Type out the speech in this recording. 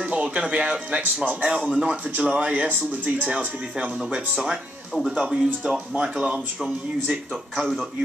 Or going to be out next month. Out on the 9th of July, yes. All the details can be found on the website, allthews.michaelarmstrongmusic.co.uk.